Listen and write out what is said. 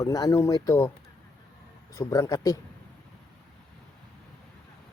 Pag naano mo ito, sobrang kati.